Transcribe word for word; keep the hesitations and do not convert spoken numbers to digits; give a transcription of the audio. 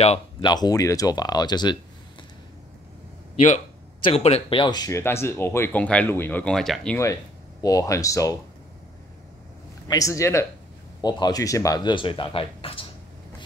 较老狐狸的做法哦，就是因为这个不能不要学，但是我会公开录影，我会公开讲，因为我很熟，没时间了，我跑去先把热水打开。